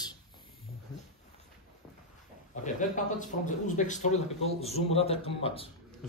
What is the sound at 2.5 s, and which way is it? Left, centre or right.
A man's voice, left.